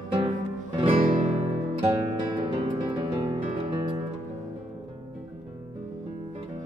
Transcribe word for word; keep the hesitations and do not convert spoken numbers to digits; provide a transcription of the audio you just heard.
(no speech)